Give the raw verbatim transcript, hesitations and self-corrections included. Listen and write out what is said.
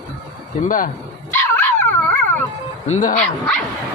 Simba. Hindi.